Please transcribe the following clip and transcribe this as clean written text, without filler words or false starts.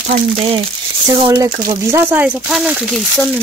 판인데 제가 원래 그거 미사사에서 파는 그게 있었는데.